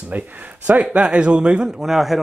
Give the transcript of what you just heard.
So that is all the movement. We'll now head